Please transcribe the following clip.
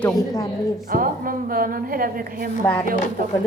ຈົມ ຂີ້ຄ້ານລີບ ອໍ ມັນບໍ່ນັ້ນໃຫ້ໄດ້ໄປເຮັດ ບາດນີ້ກູກໍ